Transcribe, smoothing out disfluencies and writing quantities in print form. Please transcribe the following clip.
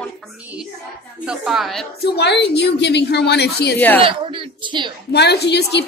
One from me. So 5. So why are you giving her one if she has Yeah. I ordered 2. Why don't you just keep